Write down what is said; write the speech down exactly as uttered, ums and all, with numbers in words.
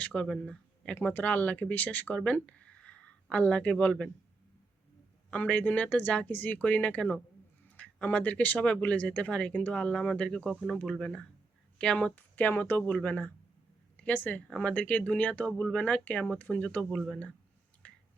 করবেন না, একমাত্র আল্লাহকে বিশ্বাস করবেন, আল্লাহকে বলবেন। আমরা এই দুনিয়াতে যা কিছুই করি না কেন, আমাদেরকে সবাই ভুলে যেতে পারে, কিন্তু আল্লাহ আমাদেরকে কখনো ভুলবে না, কেয়ামত কেয়ামতও ভুলবে না, ঠিক আছে? আমাদেরকে এই দুনিয়াতেও ভুলবে না, কেয়ামত পর্যন্ত ভুলবে না।